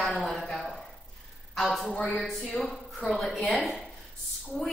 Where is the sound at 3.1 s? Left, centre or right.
Centre.